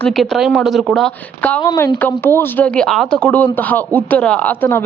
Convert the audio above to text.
Try ಮಾಡಿದ್ರು ಕೂಡ com and composed ಆಗಿ ಆತ ಕೊಡುವಂತಹ ಉತ್ತರ, ಆತನ.